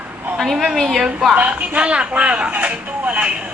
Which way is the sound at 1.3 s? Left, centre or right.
Right.